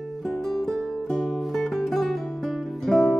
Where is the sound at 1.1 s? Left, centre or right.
Centre.